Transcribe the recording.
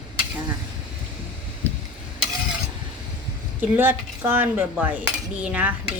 นะคะ กินเลือดก้อนบ่อยๆ ดีนะดี